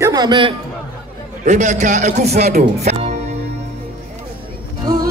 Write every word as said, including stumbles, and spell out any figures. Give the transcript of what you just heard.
Yɛ maame Rebecca Akufo-Addo.